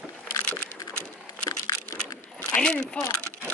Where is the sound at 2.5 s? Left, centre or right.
Centre.